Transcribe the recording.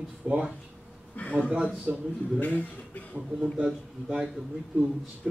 Muito forte, uma tradição muito grande, uma comunidade judaica muito